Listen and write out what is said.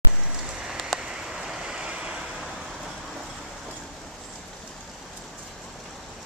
(no speech)